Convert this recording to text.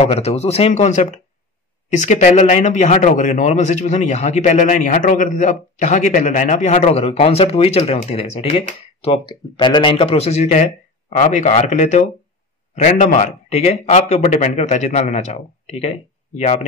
करते हो। तो सेम कॉन्सेप्ट, इसके पैरेलल लाइन अब यहाँ ड्रॉ करोगे, नॉर्मल सिचुएशन यहाँ की पैरेलल लाइन यहाँ ड्रॉ कर देते, अब यहाँ की पैरेलल लाइन आप यहाँ ड्रॉ करोगे, कॉन्सेप्ट वही चल रहे हैं उतनी देर से, ठीक है। तो अब पैरेलल लाइन का प्रोसेस क्या है, आप एक आर्क लेते हो, रैंडम आर्क, ठीक है, आपके ऊपर डिपेंड करता है जितना लेना चाहो, ठीक है। ये आपने।